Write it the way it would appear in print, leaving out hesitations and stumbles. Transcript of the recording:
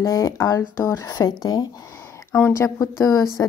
Altor fete. Au început să